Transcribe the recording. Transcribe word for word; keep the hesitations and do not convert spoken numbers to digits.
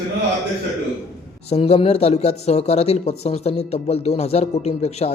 अध्यक्ष. संगमनेर तालुक्यात सहकारातील पतसंस्थांनी तब्बल दोन हजार कोटींपेक्षा.